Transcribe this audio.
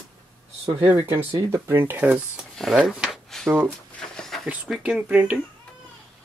So here we can see the print has arrived. So it's quick in printing.